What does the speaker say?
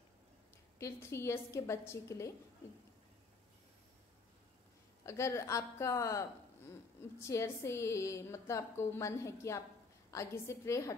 Till 3 years के बच्चे के लिए। अगर आपका चेयर से मतलब आपको मन है कि आप आगे से ट्रे।